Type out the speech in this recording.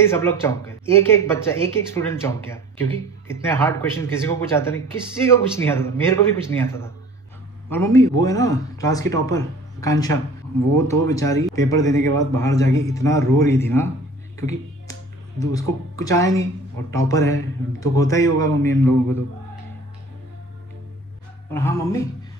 सब लोग चौंक गए, एक एक बच्चा, एक एक स्टूडेंट चौंक गया, क्योंकि इतने हार्ड क्वेश्चन किसी को कुछ आता नहीं, किसी को कुछ नहीं आता था, मेरे को भी कुछ नहीं आता था। और मम्मी वो है ना क्लास की टॉपर आकांक्षा, वो तो बेचारी पेपर देने के बाद बाहर जाके इतना रो रही थी ना, क्योंकि उसको कुछ आया नहीं और टॉपर है तो होता ही होगा मम्मी हम लोगों को तो। और हाँ मम्मी,